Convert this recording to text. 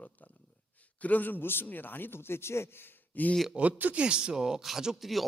거예요. 그러면서 묻습니다. 아니 도대체 어떻게 했어? 가족들이.